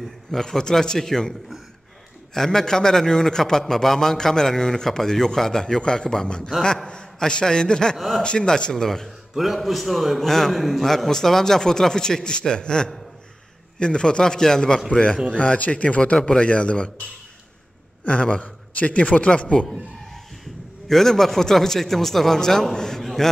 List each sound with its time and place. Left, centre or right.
0.3 s a man's voice: centre
2.3 s a man's voice: centre
9.4 s a man's voice: centre; by 16.9 s left
18.0 s a man's voice: left
20.9 s a man's voice: centre
23.0 s a sound: centre